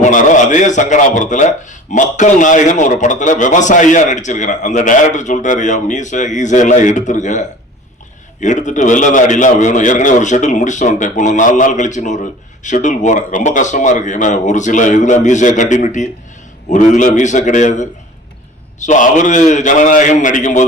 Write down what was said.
போனாரோ அதே சங்கராபுரத்துல மக்கள் நாயகன் ஒரு படத்துல விவசாயியா நடிச்சிருக்கிறேன். அந்த டைரக்டர் சொல்லிட்டாரு, "ஐயா, மீசை கீசை எல்லாம் எடுத்துருங்க, எடுத்துட்டு வெள்ளதாடிலாம் வேணும். ஏற்கனவே ஒரு ஷெட்யூல் முடிச்சுட்டு வந்துட்டேன். இப்போ ஒரு 4 நாள் கழிச்சுன்னு ஒரு ஷெட்யூல் போறேன். ரொம்ப கஷ்டமா இருக்கு. ஏன்னா ஒரு சில இதுல மீசை கண்டினியூட்டி, ஒரு இதுல மீசை கிடையாது. ஸோ அவரு ஜனநாயகன் நடிக்கும்போது.